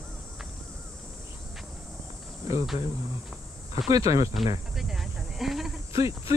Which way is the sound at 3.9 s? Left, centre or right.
Right.